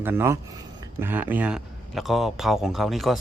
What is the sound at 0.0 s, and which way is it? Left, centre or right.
A man's voice, centre.